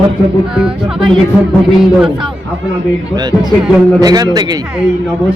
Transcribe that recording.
সবাই আপনাদের প্রত্যেকের জন্য এখান থেকেই। এই নব।